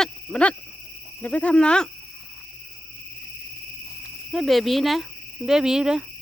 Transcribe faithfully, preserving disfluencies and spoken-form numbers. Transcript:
มานั่น เดี๋ยวไปทำน้อง ให้ baby นะ baby เลย.